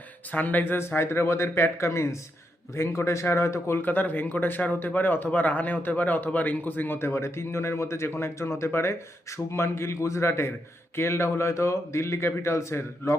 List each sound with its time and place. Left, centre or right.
0.3 s speech: left
3.8 s speech: left